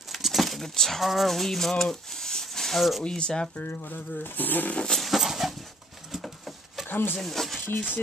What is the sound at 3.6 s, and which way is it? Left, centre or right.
Speech, left.